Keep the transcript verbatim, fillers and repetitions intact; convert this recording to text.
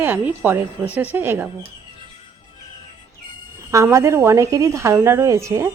আমি পরের প্রসেসে এগাবো। আমাদের অনেকেরই ধারণা রয়েছে।